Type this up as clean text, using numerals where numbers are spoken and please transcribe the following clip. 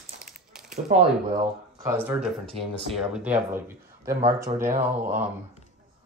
They probably will, because they're a different team this year. They have Mark Giordano.